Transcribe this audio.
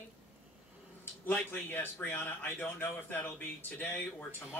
Likely, yes, Brianna. I don't know if that'll be today or tomorrow.